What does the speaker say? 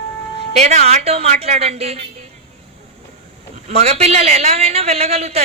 లేదా ఆటో మాట్లాడండి. మగపిల్లలు ఎలాగైనా వెళ్ళగలుగుతారు.